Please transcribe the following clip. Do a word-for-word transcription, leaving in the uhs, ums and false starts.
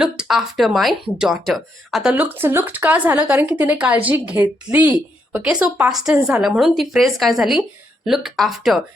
Looked after my daughter. आता लुकचं looked का झालं? कारण की तिने काळजी घेतली. Okay, so past tense झालं, म्हणून ती फ्रेज काय झाली? Look after.